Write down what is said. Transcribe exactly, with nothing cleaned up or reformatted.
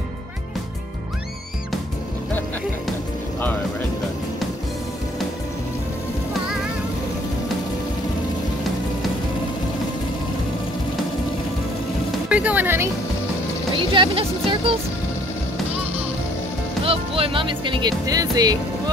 All right, we're heading back. Where are you going, honey? Are you driving us in circles? Oh boy, Mommy's gonna get dizzy.